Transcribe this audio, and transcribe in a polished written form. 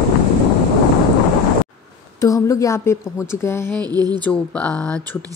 तो हम लोग यहाँ पे पहुँच गए हैं। यही जो छोटी